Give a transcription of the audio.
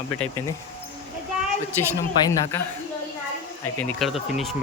Complete అయిపోయింది. వచ్చేసినాం పైన దాకా అయిపోయింది. ఇక్కడతో ఫినిష్.